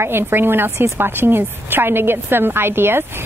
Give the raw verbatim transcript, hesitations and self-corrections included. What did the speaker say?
And for anyone else who's watching is trying to get some ideas.